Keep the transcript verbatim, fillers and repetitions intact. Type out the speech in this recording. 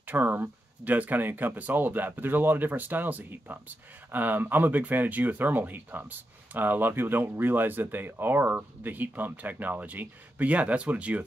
term does kind of encompass all of that, but there's a lot of different styles of heat pumps. Um, I'm a big fan of geothermal heat pumps. Uh, a lot of people don't realize that they are the heat pump technology, but yeah, that's what a geothermal